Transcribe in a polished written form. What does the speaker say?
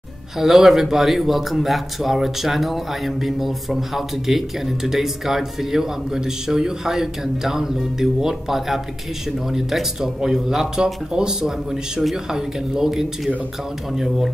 Hello everybody, welcome back to our channel. I am Bimal from How to Geek, and in today's guide video I'm going to show you how you can download the WordPad application on your desktop or your laptop, and also I'm going to show you how you can log into your account on your